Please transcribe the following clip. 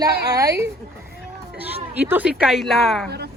Ay, ito si Kyla.